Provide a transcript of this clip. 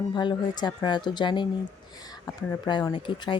ভালো হয়েছে আপনারা তো জানেনই, আপনারা প্রায় অনেকেই ট্রাই।